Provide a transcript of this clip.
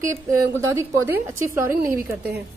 गुलदाउदी के पौधे अच्छी फ्लावरिंग नहीं भी करते हैं।